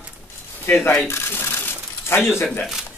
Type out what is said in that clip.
経済最優先で。